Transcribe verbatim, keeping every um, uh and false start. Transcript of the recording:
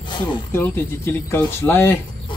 Cái lũ cái lũ thì chỉ chỉ câu lại.